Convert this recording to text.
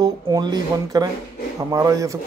Only one करें। हमारा ये सब।